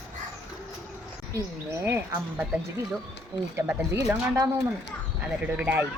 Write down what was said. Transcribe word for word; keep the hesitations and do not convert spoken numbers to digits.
പിന്നെ അമ്പത്തഞ്ച് kilo, നൂറ്റമ്പത്തഞ്ച് kilo കണ്ടാന്ന് തോന്നുന്നു അവരുടെ ഒരു ഡയറ്റ്.